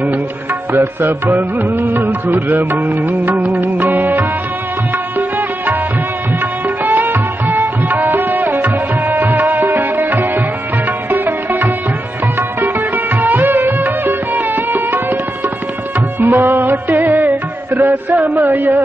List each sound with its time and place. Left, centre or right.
0.7 s music: right
6.8 s music: right
16.2 s music: right
17.7 s a sound: right